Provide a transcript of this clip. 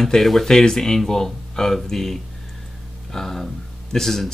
Theta, where theta is the angle of the, this is in